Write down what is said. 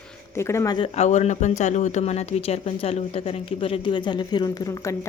तिकडे माझं आवरणं पण चालू होतं, मनात विचार पण चालू होतं, कारण की बरेच दिवस झाले फिरून फिरून कंटाळा.